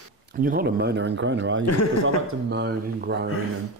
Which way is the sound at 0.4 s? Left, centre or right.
Right.